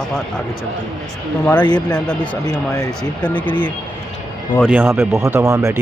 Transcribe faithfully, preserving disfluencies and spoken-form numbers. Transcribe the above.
आगे चलते हैं। तो हमारा ये प्लान था, अभी अभी हम आए रिसीव करने के लिए और यहाँ पे बहुत आवाम बैठी।